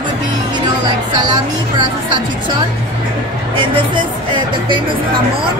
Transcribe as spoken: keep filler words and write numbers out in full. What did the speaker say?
Would be, you know, like salami, for us it's salchichon. And this is uh, the famous jamón.